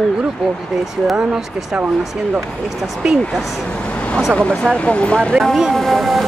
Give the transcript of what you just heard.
Un grupo de ciudadanos que estaban haciendo estas pintas. Vamos a conversar con Omar Ramiento.